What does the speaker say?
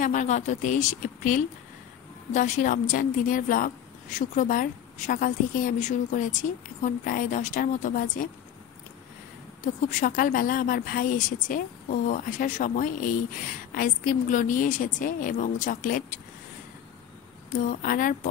আমার গত 23 এপ্রিল 10ই রমজান দিনের ব্লগ, শুক্রবার সকাল থেকেই আমি শুরু করেছি। এখন প্রায় 10টার মতো বাজে। তো খুব সকালবেলা আমার ভাই এসেছে। ও আসার সময় এই আইসক্রিমগুলো নিয়ে এসেছে এবং চকলেট। তো আনার পর।